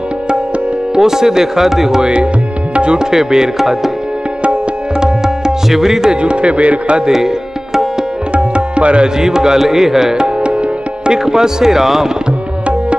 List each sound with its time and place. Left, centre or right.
0.9 s music: centre
2.0 s speech: right
2.7 s music: right
3.0 s music: centre
5.0 s tabla: right
5.7 s music: centre
6.2 s speech: right
7.1 s tabla: centre
8.3 s tabla: right
9.0 s music: right
10.1 s music: right
11.2 s music: centre